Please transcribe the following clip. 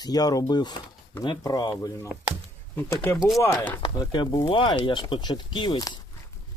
Я робив неправильно. Ну, таке буває. Таке буває, я ж початківець.